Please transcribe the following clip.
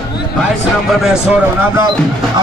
22 number में सौरभ नांदल।